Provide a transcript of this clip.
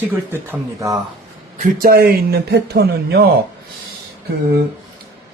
식을 뜻합니다. 글자에 있는 패턴은요,